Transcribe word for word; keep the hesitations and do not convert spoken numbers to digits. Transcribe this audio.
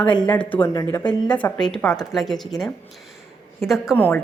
എല്ലാം എടുത്ത് കൊണ്ടുവരണ്ടില്ല. അപ്പോൾ എല്ലാം സെപ്പറേറ്റ് പാത്രത്തിലാക്കി വെച്ചിരിക്കുന്നത്. ഇതൊക്കെ മോളുടെ.